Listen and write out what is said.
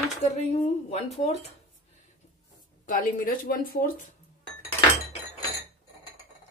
Use कर रही हूँ 1/4, काली मिर्च 1/4।